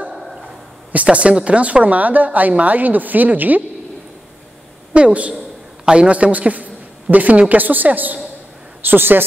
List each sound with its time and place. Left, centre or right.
0.1 s a sound: centre
1.1 s a woman's voice: right
4.9 s a woman's voice: right
8.8 s a man's voice: right